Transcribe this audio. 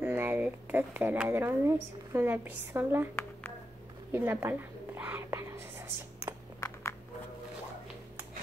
Una de estas de ladrones, una pistola y una pala para dar palos, eso sí.